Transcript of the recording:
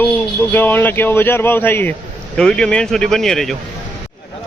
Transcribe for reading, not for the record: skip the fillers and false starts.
કેવો ઓનલાઈન કેવો બજાર ભાવ થાય છે, તો વિડીયો મેન સુધી બની રહેજો.